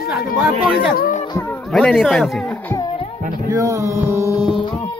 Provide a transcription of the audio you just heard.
होइन नि, पानी चाहिँ।